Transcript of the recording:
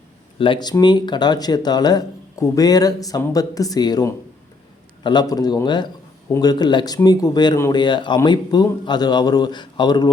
லக்ஷ்மி கடாட்சியத்தால் குபேர சம்பத்து சேரும். நல்லா புரிஞ்சுக்கோங்க. உங்களுக்கு லக்ஷ்மி குபேரனுடைய அமைப்பும் அது அவர்களுடைய.